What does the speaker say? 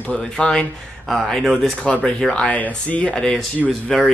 Completely fine. I know this club right here, IISE at ASU, is very